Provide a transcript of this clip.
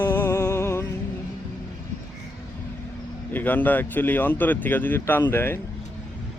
এই গানটা অ্যাকচুয়ালি অন্তরের থেকে যদি টান দেয়।